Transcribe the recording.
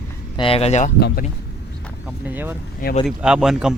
ત્યાં આગળ જવા કંપની છે બરાબર. અહીંયા બધી આ બંધ કંપની.